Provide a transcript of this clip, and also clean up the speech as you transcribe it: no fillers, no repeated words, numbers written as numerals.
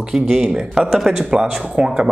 Gamer. A tampa é de plástico com acabamento